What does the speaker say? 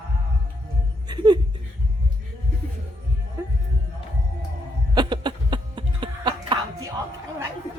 ข่าวที่ออกทางไหน